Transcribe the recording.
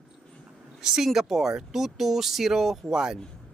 Singapore 2201.